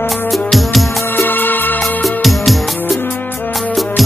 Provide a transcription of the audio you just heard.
(no speech)